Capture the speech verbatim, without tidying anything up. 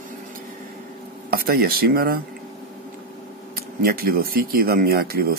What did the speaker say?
Αυτά για σήμερα. Μια κλειδοθήκη, είδα μια κλειδοθήκη.